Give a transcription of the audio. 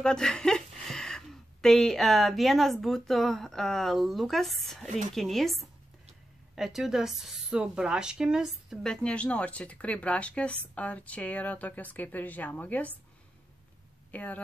Kad tai vienas būtų Lukas rinkinys, etiudas su braškėmis, bet nežinau, ar čia tikrai braškės, ar čia yra tokios kaip ir žemuogės. Ir